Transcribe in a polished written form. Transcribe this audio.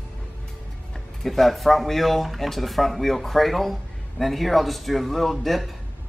Get that front wheel into the front wheel cradle. And then here I'll just do a little dip.